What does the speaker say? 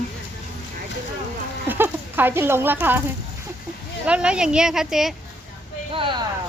ขายจนหลงราคาเลย แล้วอย่างเงี้ยคะเจ๊ ก็